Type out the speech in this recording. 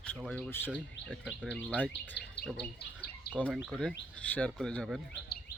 সবাই অবশ্যই একটা করে লাইক এবং কমেন্ট করে শেয়ার করে যাবেন।